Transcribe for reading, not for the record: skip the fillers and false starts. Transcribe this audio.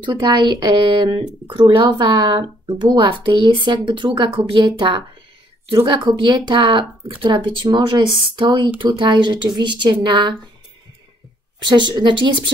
Tutaj królowa buław, to jest jakby druga kobieta. Druga kobieta, która być może stoi tutaj rzeczywiście na, znaczy jest